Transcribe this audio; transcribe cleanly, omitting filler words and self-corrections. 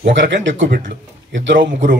ఒకరికంటే ఎక్కువ బిడ్డలు, ఇద్దరు ముగ్గురు.